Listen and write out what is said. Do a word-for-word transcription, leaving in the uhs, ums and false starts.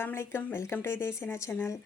அலைக்கும், welcome to Idhayasena channel.